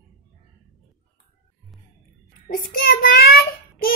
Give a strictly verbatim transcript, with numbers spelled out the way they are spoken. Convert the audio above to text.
उसके बाद।